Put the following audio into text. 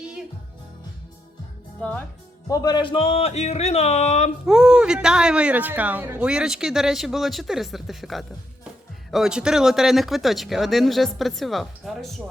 Так. Побережно Ірина. У, вітаємо, Ірочка! У Ірочки, до речі, було 4 сертифікати. О, 4 лотерейних квиточки. Один вже спрацював. Хорошо.